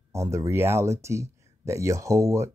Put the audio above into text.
on the reality that Yahuwah